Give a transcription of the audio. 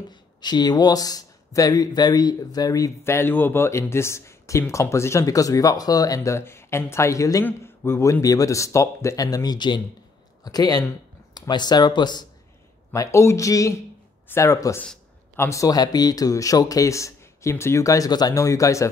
She was very, very, very valuable in this team composition because without her and the anti-healing, we wouldn't be able to stop the enemy Jane. Okay, and my Serapus, my OG Serapus. I'm so happy to showcase him to you guys because I know you guys have